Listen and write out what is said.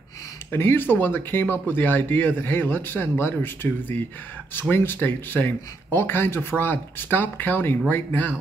And he's the one that came up with the idea that, hey, let's send letters to the swing states saying all kinds of fraud, stop counting right now.